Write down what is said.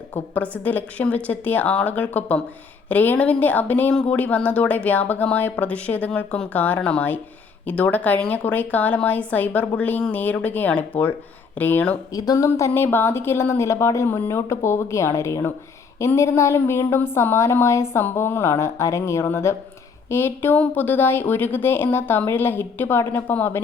കുപ്രസിദ്ധി ലക്ഷ്യം വെച്ചെത്തിയ ആളുകൾക്കൊപ്പം രേണുവിന്റെ അഭിനയം കൂടി വന്നതോടെ വ്യാപകമായ പ്രതിഷേധങ്ങൾക്കും കാരണമായി. ഇതോടെ കഴിഞ്ഞ കുറേ കാലമായി സൈബർ ബുള്ളിയിങ് നേരിടുകയാണിപ്പോൾ രേണു. ഇതൊന്നും തന്നെ ബാധിക്കില്ലെന്ന നിലപാടിൽ മുന്നോട്ടു പോവുകയാണ് രേണു. എന്നിരുന്നാലും വീണ്ടും സമാനമായ സംഭവങ്ങളാണ് അരങ്ങേറുന്നത്. ഏറ്റവും പുതുതായി ഉരുകുതേ എന്ന തമിഴിലെ ഹിറ്റ് പാട്ടിനൊപ്പം.